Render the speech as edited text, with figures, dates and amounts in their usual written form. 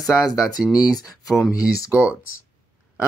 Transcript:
That he needs from his gods.